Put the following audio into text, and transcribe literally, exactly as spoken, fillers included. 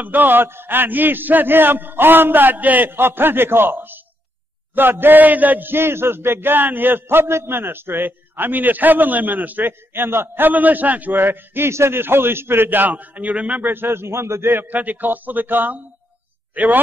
Of God, and He sent Him on that day of Pentecost. The day that Jesus began His public ministry, I mean His heavenly ministry, in the heavenly sanctuary, He sent His Holy Spirit down. And you remember it says, and when the day of Pentecost fully come, they were